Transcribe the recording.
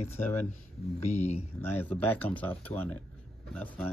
7B. Nice. The back comes off too on it. That's nice.